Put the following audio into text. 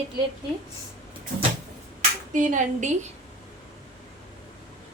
घेतलेत ही 3 अंडी.